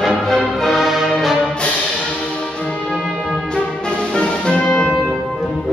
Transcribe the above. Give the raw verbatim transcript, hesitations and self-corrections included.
(no speech)